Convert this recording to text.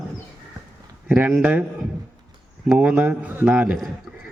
2, 3, 4.